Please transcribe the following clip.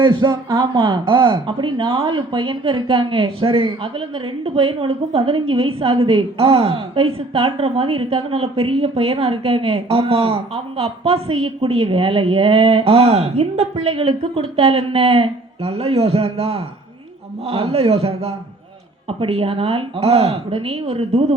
ஆமா. அப்படி 4 பையன்க இருக்காங்க. சரி. அதுல இந்த 2 பையன்களுக்கும் 15 வயசு ஆகுது. வயசு தாண்டுற மாதிரி இருக்காங்க. நல்ல பெரிய பையனா இருக்காங்க. ஆமா. அவங்க அப்பா செய்யக்கூடிய வேலைய இந்த பிள்ளைகளுக்கு கொடுத்தால் என்ன? நல்ல யோசனை தான். நல்ல யோசனை தான். அப்படியானால் உடனே ஒரு தூது.